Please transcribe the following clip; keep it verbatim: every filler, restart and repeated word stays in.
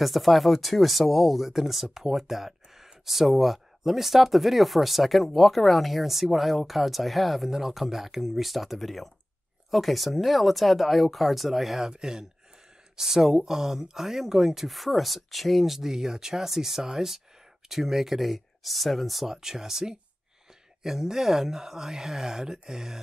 Because the five oh two is so old, it didn't support that. So uh, let me stop the video for a second, walk around here and see what I O cards I have, and then I'll come back and restart the video. Okay, so now let's add the I O cards that I have in. So um, I am going to first change the uh, chassis size to make it a seven slot chassis. And then I had an